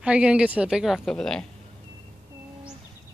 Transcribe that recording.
How are you going to get to the big rock over there?